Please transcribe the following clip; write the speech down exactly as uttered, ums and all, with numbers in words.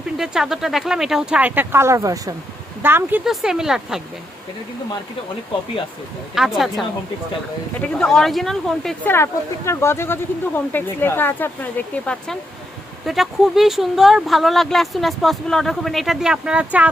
প্রিন্টের চাদরটা দেখলাম, এটা হচ্ছে আরেকটা কালার ভার্সন। দাম কিন্তু সিমিলার থাকবে। এটার কিন্তু মার্কেটে অনেক কপি আছে। এটা আচ্ছা, আচ্ছা। Home textile. এটা কিন্তু অরিজিনাল হোমটেক্সের, আর প্রত্যেকটার গজে গজে কিন্তু হোমটেক্স লেখা আছে, আপনারা দেখতেই পাচ্ছেন। তো এটা খুবই সুন্দর, ভালো লাগলে as soon as possible order করবেন। এটা দিয়ে আপনারা চা।